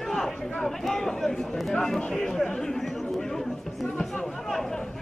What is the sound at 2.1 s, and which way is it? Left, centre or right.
Chatter, centre.